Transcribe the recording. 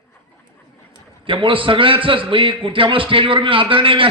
त्यामुळं सगळ्याच मी त्यामुळे स्टेजवर मी आदरणीय.